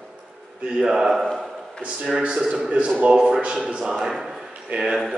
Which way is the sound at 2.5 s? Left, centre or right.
Right.